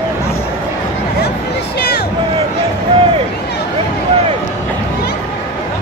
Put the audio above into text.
Elf on the Shelf.